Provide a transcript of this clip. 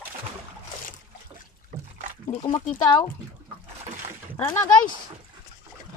Hindi ko makita oh. Tara na, guys.